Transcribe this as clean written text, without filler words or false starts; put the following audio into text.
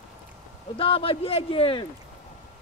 No dawaj biegiem!